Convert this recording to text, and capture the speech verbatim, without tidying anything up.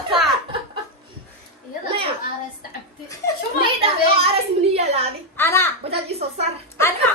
Iyada Maya. O R S cabti. May dhahday O R S maniyaalaadi. Anaa. Bajaaj ii soo saar. Anaa.